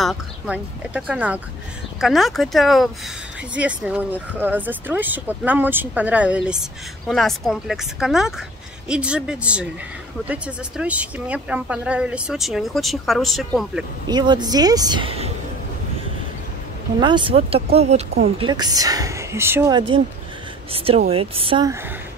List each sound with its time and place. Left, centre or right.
0.0 s a woman's voice: centre
14.0 s speech: centre
17.0 s speech: centre
20.7 s speech: right